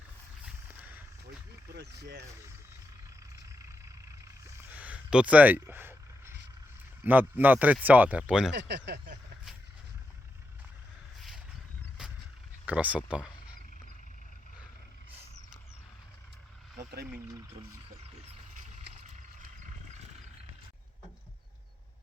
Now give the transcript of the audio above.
Одні просіви. То цей. На 30-те, поняв? Красота. Завтра мені утром їхати.